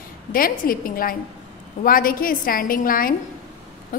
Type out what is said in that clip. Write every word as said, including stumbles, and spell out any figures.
Then sleeping line. वह देखिए standing line.